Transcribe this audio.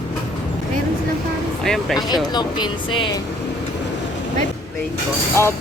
Meron silang pares. Ayan, presyo. Ang itlog, 15. Plain ko. Oh,